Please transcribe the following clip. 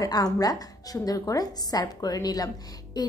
আমরা সুন্দর করে সার্ভ করে নিলাম।